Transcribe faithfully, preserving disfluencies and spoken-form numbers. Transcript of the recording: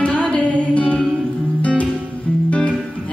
Day.